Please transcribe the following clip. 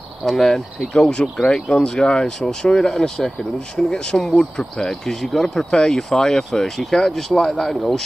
And then it goes up great guns, guys. So I'll show you that in a second. I'm just going to get some wood prepared, because you've got to prepare your fire first. You can't just light that and go